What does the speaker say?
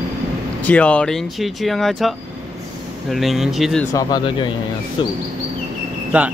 907区间开车，007次刷发车就145，在。